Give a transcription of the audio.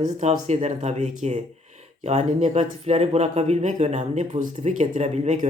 Tavsiye ederim tabii ki. Yani negatifleri bırakabilmek önemli, pozitifi getirebilmek.